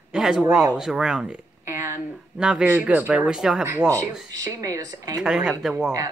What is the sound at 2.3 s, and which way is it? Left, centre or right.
Speech, centre.